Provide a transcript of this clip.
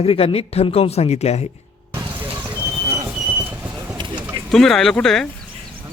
नागरिकांनी ठणकावून सांगितले आहे. तुम्ही राहायला कुठे आहे?